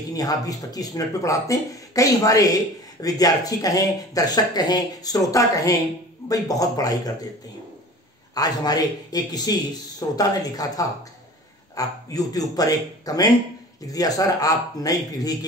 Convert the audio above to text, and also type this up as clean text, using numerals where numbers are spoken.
लेकिन यहाँ 20-25 मिनट में पढ़ाते हैं। कई हमारे विद्यार्थी कहें, दर्शक कहें, श्रोता कहें, भाई बहुत बड़ाई कर देते हैं। आज हमारे एक किसी श्रोता ने लिखा था, आप YouTube पर एक कमेंट लिख दिया, सर आप नई पीढ़ी के।